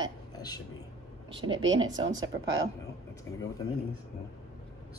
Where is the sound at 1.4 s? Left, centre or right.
Centre.